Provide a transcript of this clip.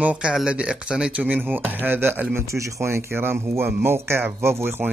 الموقع الذي اقتنيت منه هذا المنتوج إخواني الكرام هو موقع فافو إخواني.